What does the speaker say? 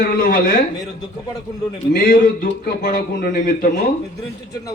వలె మీరు దుఃఖపడకుండా మీరు దుఃఖపడకుండా నిమిత్తము నిద్రించుచున్న.